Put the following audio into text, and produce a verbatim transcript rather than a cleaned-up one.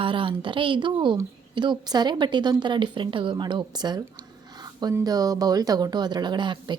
ಅಂತಾರೆ. ಇದು ಇದು ಉಪ್ಸಾರೇ, ಬಟ್ ಇದೊಂಥರ ಡಿಫ್ರೆಂಟಾಗಿ ಮಾಡೋ ಉಪ್ಸಾರು. ಒಂದು ಬೌಲ್ ತಗೊಂಡು ಅದರೊಳಗಡೆ ಹಾಕಬೇಕು.